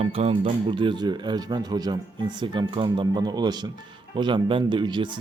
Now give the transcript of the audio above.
Kanalından burada yazıyor. Ercüment Hocam Instagram kanalından bana ulaşın. Hocam ben de ücretsiz.